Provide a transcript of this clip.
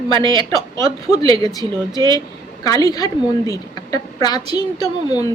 মানে একটা অদ্ভুত লেগেছিল যে কালীঘাট মন্দির একটা প্রাচীনতম।